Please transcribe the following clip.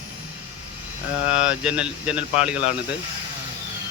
ജനൽപ്പാളികളാണിത്.